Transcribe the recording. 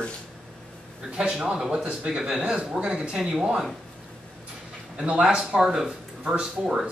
You're catching on to what this big event is, but we're going to continue on. In the last part of verse 4, it